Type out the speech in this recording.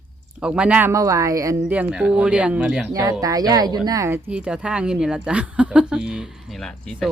ออกมาหน้ามาไหว้อันเลี้ยงปูเลี้ยง มาเลี้ยง ย่าตายายอยู่หน้าที่เจ้าทางอยู่นี่ละจ้ะ เจ้าที่นี่ล่ะที่ตะ